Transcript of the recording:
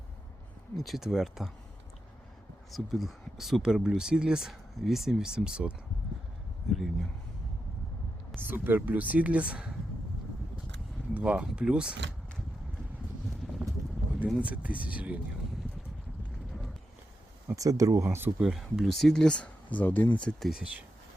І четверта. Super Blue Seedless 8800 гривень. Super Blue Seedless 2 плюс 11 тисяч гривень. А це друга Super Blue Seedless за 11 тисяч.